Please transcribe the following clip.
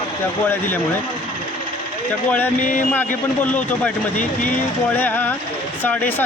त्या गोळ्या दिल्यामुळे. त्या गोळ्या मी मागे पण बोललो होतो बाईटमध्ये की गोळ्या हा 750.